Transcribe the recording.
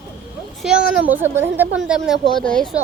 수영하는 모습은 핸드폰 때문에 보여드릴 수